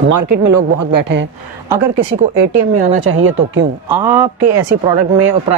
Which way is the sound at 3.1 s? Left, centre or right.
Right.